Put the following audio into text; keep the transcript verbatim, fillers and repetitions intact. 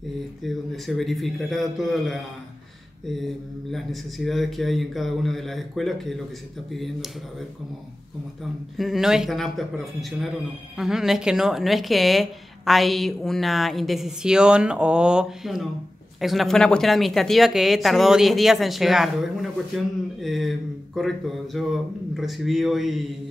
Este, donde se verificará todas la, eh, las necesidades que hay en cada una de las escuelas, que es lo que se está pidiendo para ver cómo, cómo están, si no es, están aptas para funcionar o no. Uh-huh, no es que no, no es que hay una indecisión o... No, no. Es una, fue una cuestión administrativa que tardó diez días en llegar. Claro, es una cuestión, eh, correcto. Yo recibí hoy